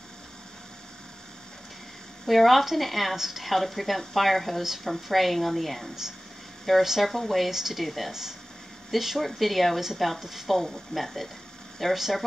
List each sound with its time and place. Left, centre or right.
2.2 s a woman's voice: centre
8.1 s a woman's voice: centre